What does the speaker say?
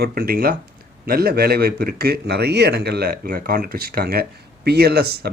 Note பண்ணிட்டீங்களா? நல்ல வேலைவாய்ப்பு இருக்குது. நிறைய இடங்களில் இவங்க கான்டாக்ட் வச்சுருக்காங்க. பிஎல்எஸ்.